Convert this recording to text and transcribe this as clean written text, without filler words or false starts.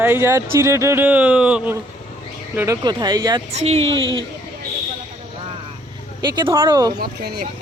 এই যাচ্ছি রে ডোডো, ডোডো কোথায় যাচ্ছি? একে ধরো।